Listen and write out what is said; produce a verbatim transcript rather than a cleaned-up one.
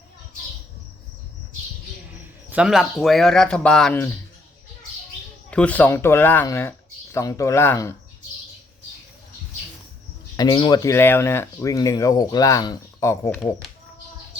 สำหรับหวยรัฐบาล ชุดสองตัวล่างนะสองตัวล่าง อันนี้งวดที่แล้วนะ วิ่งหนึ่งกับหกล่างออกหกหก